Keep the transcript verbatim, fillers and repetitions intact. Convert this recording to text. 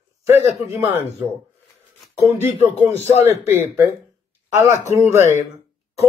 Fegato di manzo condito con sale e pepe alla cruder.